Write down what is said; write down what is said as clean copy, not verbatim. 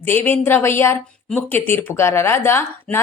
ದೇವೇಂದ್ರ ವಯ್ಯಾರ್, ಮುಖ್ಯ ತೀರ್ಪುಗಾರರಾದ.